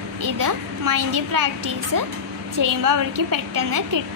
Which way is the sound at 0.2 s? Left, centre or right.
Right.